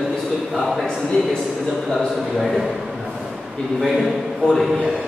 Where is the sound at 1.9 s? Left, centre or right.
Centre.